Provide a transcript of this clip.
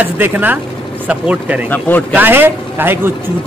देखना सपोर्ट करेंगे। सपोर्ट। काहे काहे कि।